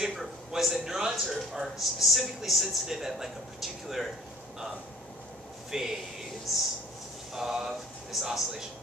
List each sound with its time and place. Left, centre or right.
0.0 s speech: centre
5.7 s speech: centre